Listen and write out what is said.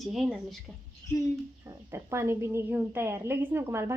हे ना अनुष्का? हां, तर पाणी बिनी घेऊन तयार. लगेच नको मला.